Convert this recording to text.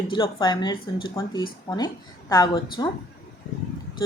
ఫ్రిడ్జ్లో ఒక 5 మినిట్స్ ఉంచుకొని తీసుకొని తాగొచ్చు.